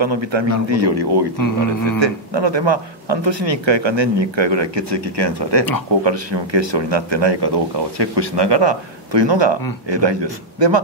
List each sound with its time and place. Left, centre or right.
0.0 s speech: right
1.4 s speech: left
2.0 s speech: right